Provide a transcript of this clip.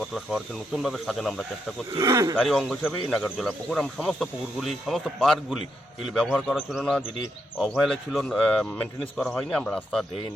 আগরতলা শহরকে নতুনভাবে সাজানো আমরা চেষ্টা করছি। তারই অঙ্গ হিসাবে এই নাগেরজলা পুকুর, আমরা সমস্ত পুকুরগুলি, সমস্ত পার্কগুলি এগুলি ব্যবহার করা ছিল না, যেটি অবহেলা ছিল, মেনটেন্যান্স করা হয়নি, আমরা রাস্তা ড্রেন।